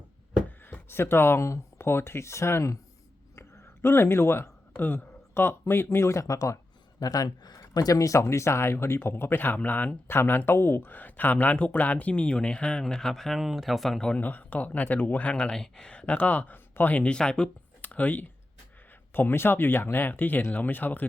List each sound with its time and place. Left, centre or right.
0.6 s a man's voice: left
7.0 s speech: left
10.1 s speech: left; by 14.1 s centre
14.2 s speech: left
15.3 s speech: centre
17.8 s speech: left
19.1 s speech: left